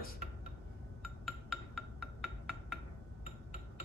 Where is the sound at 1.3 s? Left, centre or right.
Centre.